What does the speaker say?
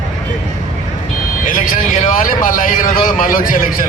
Election గెలవాలి, మళ్ళీ 5 రోజులు మళ్ళీ వచ్చే ఎలక్షన్.